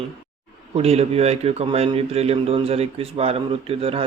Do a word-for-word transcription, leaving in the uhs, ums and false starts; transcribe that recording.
पुढील P Y Q combine B prelim दोन हजार एकवीस. बारा मृत्यू दर हा.